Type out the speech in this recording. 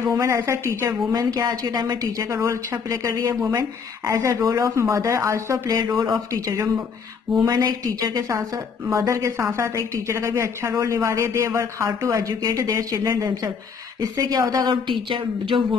Women as a teacher, women क्या आज के टाइम में टीचर का रोल अच्छा प्ले कर रही है। Women as a role of mother also play role of teacher. जो वुमेन एक टीचर के साथ साथ, मदर के साथ साथ एक टीचर का भी अच्छा रोल निभा रही है। They work hard to educate their children themselves. इससे क्या होता है, अगर टीचर जो।